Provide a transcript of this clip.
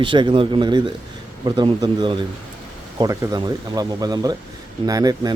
Fish കഴിക്കുന്നവർക്കുണ്ടെങ്കിൽ ഇത് ഇവിടുത്തെ നമ്മൾ തന്നെ ചെയ്താൽ മതി, കോൺടാക്ട് ചെയ്താൽ മതി. നമ്മളെ മൊബൈൽ നമ്പർ 98.